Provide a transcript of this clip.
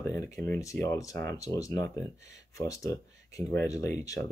In the community all the time, so it's nothing for us to congratulate each other.